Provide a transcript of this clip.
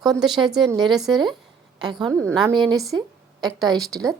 খন্তির সাহায্যে নেড়ে চেড়ে এখন নামিয়ে নিছি একটা স্টিলের।